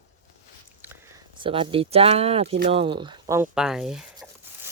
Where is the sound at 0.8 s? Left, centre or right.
Centre.